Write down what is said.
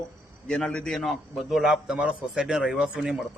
જેના લીધે એનો બધો લાભ તમારા સોસાયટીના રહેવાસીઓને મળતો.